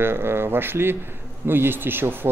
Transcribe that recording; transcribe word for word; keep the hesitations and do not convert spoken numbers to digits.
Вошли. Ну, есть еще.